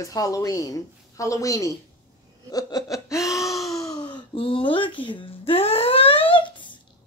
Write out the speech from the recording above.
It's Halloween. Halloweeny. Look at that.